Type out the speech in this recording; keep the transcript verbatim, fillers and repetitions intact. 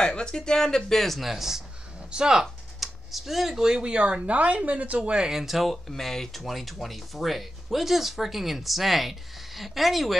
Alright, let's get down to business. So, specifically, we are nine minutes away until May twenty twenty-three, which is freaking insane. Anyway,